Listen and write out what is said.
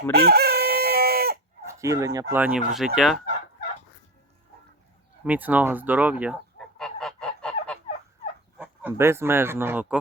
Мрій, втілення планів в життя, міцного здоров'я, безмежного кохання.